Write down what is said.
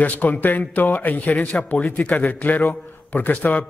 Descontento e injerencia política del clero porque estaba